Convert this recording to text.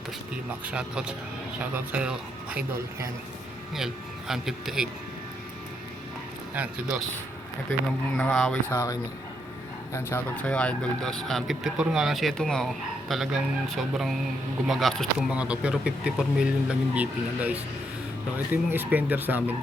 Tapos P-Max, shoutout sa'yo, idol. Yan, L 158. Yan, si Dos. Ito yung nangaaway sa akin eh. Yan, shoutout sa'yo, Idol Dos. 54 nga lang siya ito nga oh. Talagang sobrang gumagastos tong mga to. Pero 54 million lang yung BP niya, guys. So, ito yung mga spender sa amin.